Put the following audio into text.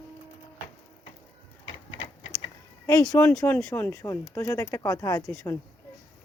এই শোন শোন শোন শোন, তোর সাথে একটা কথা আছে, শোন।